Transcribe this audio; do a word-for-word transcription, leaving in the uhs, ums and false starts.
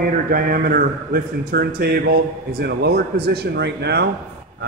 Diameter lift and turntable is in a lowered position right now.